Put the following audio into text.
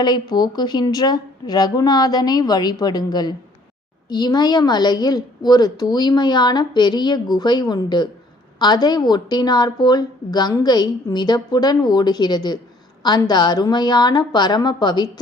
போக்குகின்ற ரகுநாதனை வழிபடுங்கள். இமயமலையில் ஒரு தூய்மையான பெரிய குகை உண்டு. அதை ஒட்டினாற்போல் கங்கை மிதப்புடன் ஓடுகிறது. அந்த அருமையான பரம பவித்திர.